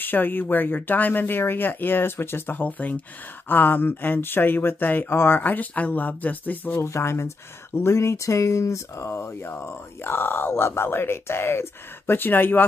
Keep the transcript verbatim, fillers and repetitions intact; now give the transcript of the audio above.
Show you where your diamond area is, which is the whole thing, um, and show you what they are. I just, I love this, these little diamonds. Looney Tunes. Oh, y'all, y'all love my Looney Tunes. But, you know, you also